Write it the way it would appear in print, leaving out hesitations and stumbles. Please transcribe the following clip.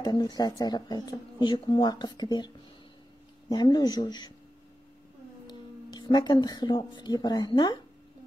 تعملوا ثلاثة الا بغيتو يجيكم واقف كبير، نعملو جوج. كيف ما كندخلو في الابره هنا.